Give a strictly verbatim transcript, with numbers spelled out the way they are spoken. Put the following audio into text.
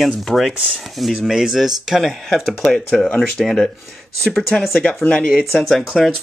Against bricks in these mazes. Kind of have to play it to understand it. Super Tennis I got for ninety-eight cents on clearance.